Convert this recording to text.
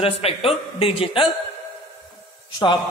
Respect to digital. Stop.